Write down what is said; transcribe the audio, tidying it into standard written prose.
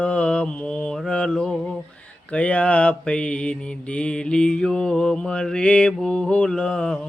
મોરલો, કયા પૈની ડેલીઓ મરે બોલ.